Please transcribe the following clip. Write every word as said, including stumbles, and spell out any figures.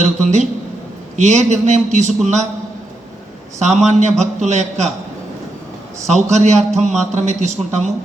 జరుగుతుంది. ఏ నిర్ణయం తీసుకున్నా సామాన్య భక్తుల యొక్క సౌకర్యార్థం మాత్రమే తీసుకుంటాము.